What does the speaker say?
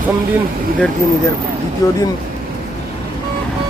প্রথম দিন ঈদের দিন, ঈদের দ্বিতীয় দিন।